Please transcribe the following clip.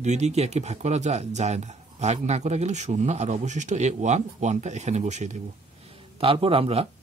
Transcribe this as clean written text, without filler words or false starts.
দুই দিকে একে ভাগ করা যায়? যায় না। ভাগ না করা গেলে শূন্য, আর অবশিষ্ট এ ওয়ান, ওয়ানটা এখানে বসিয়ে দেব। তারপর আমরা